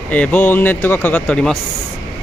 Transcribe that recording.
防音ネットがかかっております。